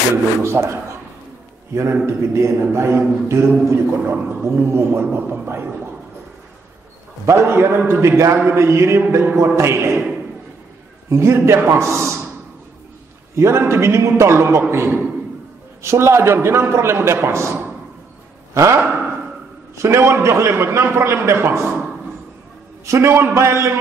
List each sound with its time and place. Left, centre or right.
0.1 s a man's voice: right
7.2 s a man's voice: right
11.1 s a man's voice: right
13.4 s a man's voice: right
19.8 s a man's voice: right
22.8 s a man's voice: right